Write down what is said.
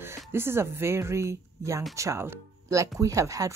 This is a very young child. Like we have heard.